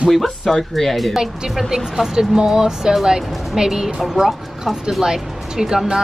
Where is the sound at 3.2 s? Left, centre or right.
Centre.